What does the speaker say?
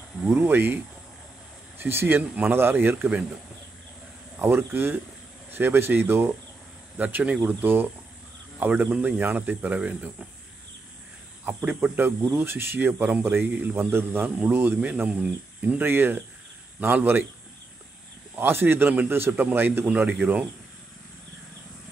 குருவை சிஷியன் மனதார ஏற்க வேண்டும். அவருக்கு சேவை செய்தோ தட்சணை கொடுத்தோ அவரிடமிருந்து ஞானத்தை பெற வேண்டும். அப்படிப்பட்ட குரு சிஷ்ய பரம்பரையில் வந்தது தான் முழுவதுமே நம் இன்றைய நாள் வரை ஆசிரியர் தினம் என்று செப்டம்பர் 5 கொண்டாடுகிறோம்.